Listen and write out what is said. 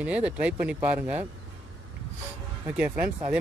இதை ட்ரை பண்ணி பாருங்கள். ஓகே ஃப்ரெண்ட்ஸ், அதே.